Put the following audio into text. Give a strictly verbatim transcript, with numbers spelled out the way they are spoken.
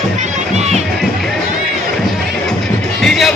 DJ.